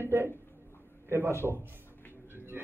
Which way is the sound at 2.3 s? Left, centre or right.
Right.